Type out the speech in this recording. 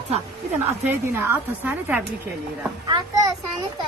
Ata, bir dənə ataya deyinə, ata səni təbrik eləyirəm. Ata, səni.